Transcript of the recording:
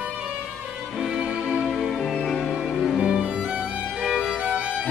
(no speech)